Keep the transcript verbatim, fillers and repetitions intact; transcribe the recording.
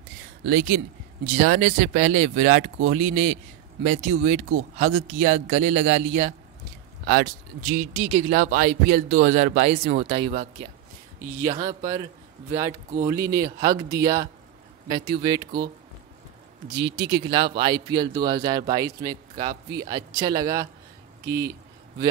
लेकिन जाने से पहले विराट कोहली ने मैथ्यू वेड को हग किया, गले लगा लिया। और जीटी के खिलाफ आईपीएल दो हज़ार बाईस में होता ही वाकया। यहाँ पर विराट कोहली ने हग दिया मैथ्यू वेड को जीटी के खिलाफ आईपीएल दो हज़ार बाईस में। काफ़ी अच्छा लगा कि।